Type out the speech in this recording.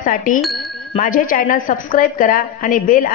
साठी माझे channel subscribe करा आणि बेल.